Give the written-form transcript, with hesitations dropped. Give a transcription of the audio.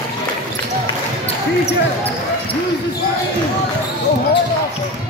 TJ, use the screen. Go hard off it.